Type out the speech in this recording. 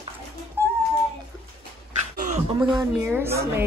Oh my god, mirror.